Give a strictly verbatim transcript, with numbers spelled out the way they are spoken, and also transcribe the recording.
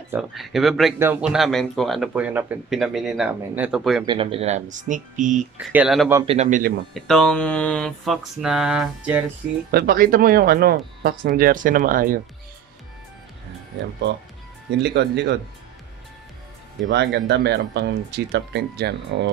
So, i-breakdown po namin kung ano po yung napin- pinamili namin. Ito po yung pinamili namin. Sneak peek. Kaya ano ba ang pinamili mo? Itong Fox na jersey. Pakita mo yung ano, Fox ng jersey na maayos. Ayan po. Yung likod, likod. Diba? Ang ganda. Meron pang cheetah print dyan. Oh.